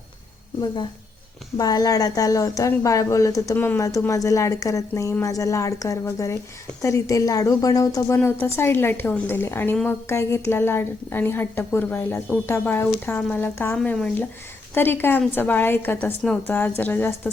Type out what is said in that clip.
बघा, बाळ लाडात आलं होतं आणि बाळ बोलत होतं, मम्मा तू माझा लाड करत नाही, माझा लाड कर वगैरे. तरी ते लाडू बनवता बनवता साईडला ठेवून दिले आणि मग काय घेतला लाड आणि हट्ट पुरवायला. उठा बाळा उठा, आम्हाला काम आहे म्हटलं. तरी काय आमचं बाळ ऐकतच नव्हतं. आज जरा जास्त.